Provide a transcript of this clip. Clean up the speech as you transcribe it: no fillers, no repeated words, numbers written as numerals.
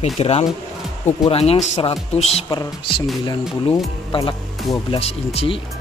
Federal, ukurannya 100/90, pelek 12 inci.